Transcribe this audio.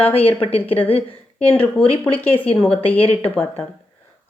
ஏற்பட்டிருக்கிறது என்று கூறி புலிகேசியின் முகத்தை ஏறிட்டு பார்த்தான்.